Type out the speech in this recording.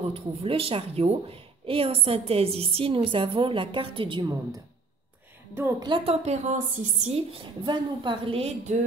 On retrouve le chariot et en synthèse ici, nous avons la carte du monde. Donc la tempérance ici va nous parler de